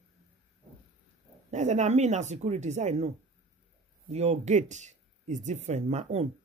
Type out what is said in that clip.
Na I say, na me na security. Say, I know. Your gate is different, my own.